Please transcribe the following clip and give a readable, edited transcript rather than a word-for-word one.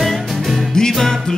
Bebop.